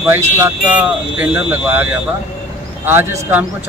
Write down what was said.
22 लाख का टेंडर लगवाया गया था। आज इस काम को।